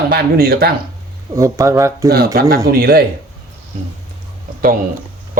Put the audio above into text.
บ้านอยู่นี่ก็ตั้ง เออ ปักหลักอยู่นี่ ปักหลักอยู่นี่เลย ต้อง